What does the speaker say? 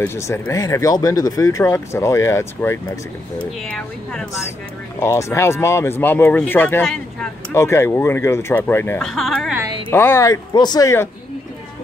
They just said, man, have y'all been to the food truck? I said, oh yeah, it's great Mexican food. Yeah, we've had a lot of good reviews. Awesome. How's Mom? Is Mom over in the truck now? She's outside in the truck. Okay, we're going to go to the truck right now. All righty. All right, we'll see you.